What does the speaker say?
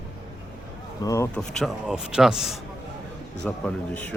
No to w czas zapalili światło.